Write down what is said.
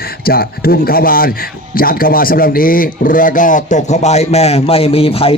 จะทุ่มเข้ามายัดเข้ามาสำหรับนี้แล้วก็ตบเข้าไปแม่ไม่มีภัย